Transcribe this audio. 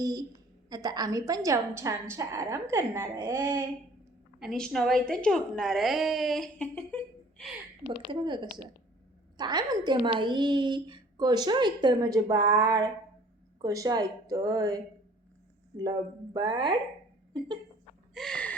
आता आम्ही पण जाऊन छानशा आराम करणार आहे आणि स्नोवा इथे झोपणार आहे. बघते बघा कसं काय म्हणते माई, कसं ऐकतोय माझे बाळ, कसं ऐकतोय लबाड.